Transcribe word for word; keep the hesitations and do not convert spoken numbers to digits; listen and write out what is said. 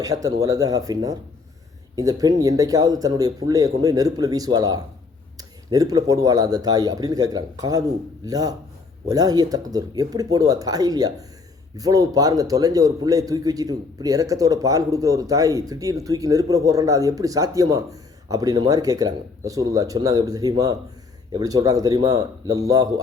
ஹத்தன் வலதஹா ஃபின்னார். இந்த பெண் என்றைக்காவது தன்னுடைய பிள்ளையை கொண்டு போய் நெருப்பில் வீசுவாளா, நெருப்பில் போடுவாளா அந்த தாய் அப்படின்னு கேட்குறாங்க. காலு லா வலாஹிய தக்துர். எப்படி போடுவா, தாய் இல்லையா? இவ்வளவு பாருங்கள், தொலைஞ்ச ஒரு பிள்ளையை தூக்கி வச்சுட்டு இப்படி இறக்கத்தோட பால் கொடுக்குற ஒரு தாய் திடீர்னு தூக்கி நெருப்பில் போடுறேன்டா, அது எப்படி சாத்தியமா அப்படின்னு மாதிரி கேட்குறாங்க. ரசூலுல்லாஹ் சொன்னாங்க, எப்படி தெரியுமா, எப்படி சொல்கிறாங்க தெரியுமா? லல்லாஹு.